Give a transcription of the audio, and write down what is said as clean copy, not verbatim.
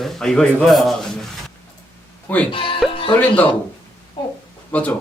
아, 이거야. 근데. 홍인 떨린다고. 어. 맞죠?